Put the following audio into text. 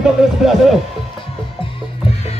Sebelah sana.